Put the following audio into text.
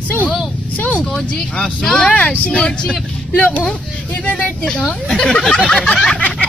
So, Kojic. Ah, so? Yeah, she More cheap. Look, oh, even hurt it, huh?